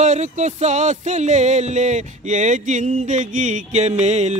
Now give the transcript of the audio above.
को सांस ले ले, ये जिंदगी के मेले।